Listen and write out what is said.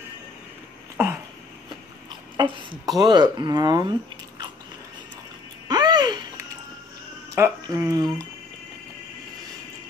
Oh, that's good, Mom.